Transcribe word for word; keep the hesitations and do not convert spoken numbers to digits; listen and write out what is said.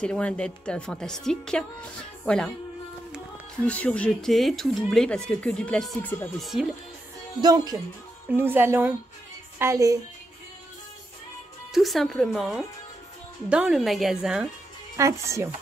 C'est loin d'être fantastique. Voilà. Tout surjeté, tout doublé, parce que que du plastique, c'est pas possible. Donc, nous allons aller tout simplement dans le magasin Action.